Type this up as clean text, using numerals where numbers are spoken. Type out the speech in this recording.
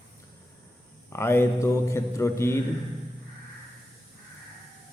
আয়তক্ষেত্রটির।